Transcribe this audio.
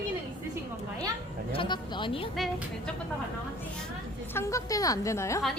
기능 있으신 건가요? 아니요. 삼각대 아니요? 네, 왼쪽부터 관람하세요. 삼각대는 안 되나요?